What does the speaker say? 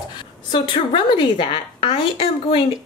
So to remedy that, I am going